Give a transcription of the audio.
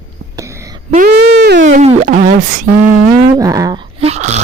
Bye. I'll see you.